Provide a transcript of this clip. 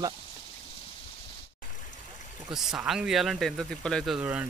ఒక సాంగ్ తీయాలంటే ఎంత తిప్పలైతుందో చూడండి.